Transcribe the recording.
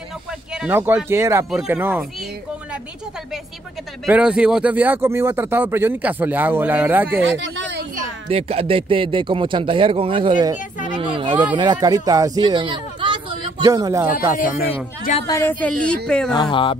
No cualquiera, porque no. Sí, con las bichas tal vez sí, porque tal vez. Pero si vos te fijas conmigo ha tratado, pero yo ni caso le hago, la verdad que de como chantajear con eso, de poner las caritas así. Yo no le hago caso, Memo. Ya parece Lipe, va. Ajá.